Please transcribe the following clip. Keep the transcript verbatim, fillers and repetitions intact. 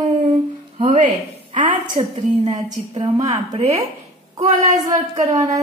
હવે આ છત્રીના ચિત્રમાં આપણે કોલાજ વર્ક કરવાના.